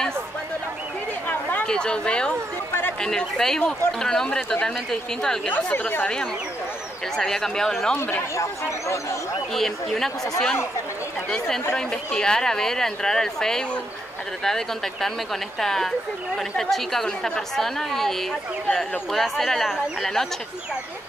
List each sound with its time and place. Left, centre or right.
1.7 s speech: centre
5.5 s a woman's voice: left
7.2 s speech: centre
8.4 s speech: left
9.5 s speech: centre